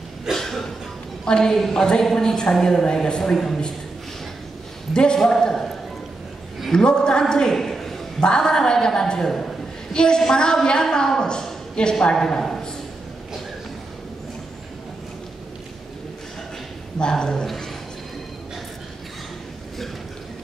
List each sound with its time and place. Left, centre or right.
0.3 s a sound: centre
1.2 s a woman's voice: left
3.3 s a man's voice: centre
4.9 s a woman's voice: left
5.2 s a man's voice: centre
6.7 s a woman's voice: left
7.4 s a sound: centre
8.4 s a woman's voice: left
17.0 s a woman's voice: left